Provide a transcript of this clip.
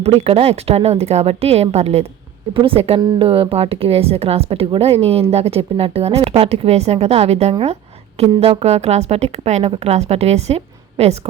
ఇప్పుడు ఇక్కడ ఎక్స్ట్రానే ఉంది కాబట్టి ఏం పర్లేదు. ఇప్పుడు సెకండ్ పార్ట్కి వేసే క్రాస్ పట్టి కూడా నేను ఇందాక చెప్పినట్టుగానే పార్ట్కి వేసాం కదా, ఆ విధంగా కింద ఒక క్రాస్ పట్టి పైన ఒక క్రాస్ పట్టి వేసి వేసుకో.